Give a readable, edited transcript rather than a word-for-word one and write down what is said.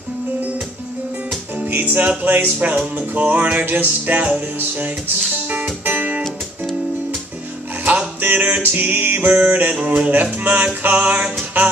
The pizza place round the corner, just out of sight. I hopped in her T-Bird and we left my car.